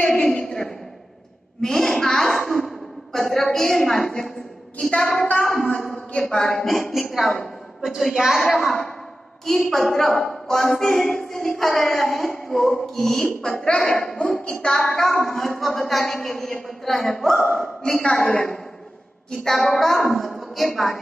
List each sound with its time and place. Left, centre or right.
0.0 s a sound: centre
1.6 s a woman's voice: centre
19.3 s a woman's voice: centre